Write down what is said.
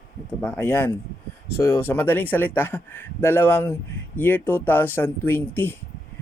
Ito ba? Ayan. So, sa madaling salita, dalawang year 2020.